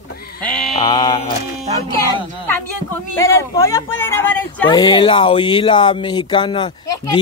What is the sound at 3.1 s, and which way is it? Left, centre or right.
Speech, centre.